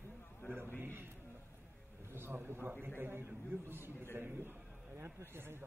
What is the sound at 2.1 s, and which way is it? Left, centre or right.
A man's voice, right.